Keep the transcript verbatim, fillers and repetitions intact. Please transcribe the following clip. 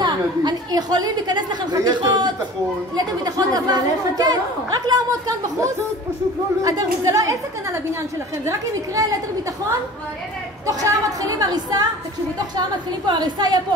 יכולים להיכנס לכם חתיכות, ליתר ביטחון, אבל כן, רק לעמוד כאן בחוץ. פשוט לא. אתם, זה לא, אין סכנה לבניין שלכם, זה רק אם יקרה ליתר ביטחון. תוך שעה מתחילים הריסה, תקשיבו, תוך שעה מתחילים פה הריסה, יהיה פה.